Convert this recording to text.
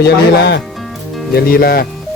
อย่าลีลา อย่าลีลา